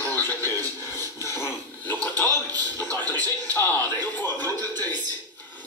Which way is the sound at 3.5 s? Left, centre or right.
Left.